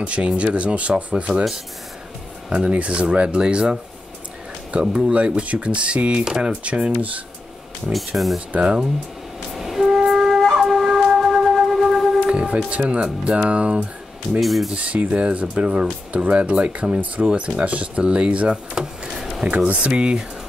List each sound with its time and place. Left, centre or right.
0.0 s speech: right
2.5 s speech: right
4.7 s speech: right
6.2 s speech: centre
6.6 s speech: right
8.5 s speech: right
9.5 s wind instrument: centre
12.3 s speech: right
14.4 s speech: centre
14.7 s speech: right
19.5 s speech: right
19.8 s speech: right